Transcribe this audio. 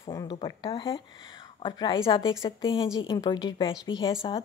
Phone दुपट्टा है और price आप देख सकते हैं जी, एम्ब्रॉयडर्ड पैच भी है साथ।